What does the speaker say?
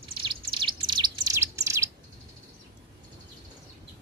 (no speech)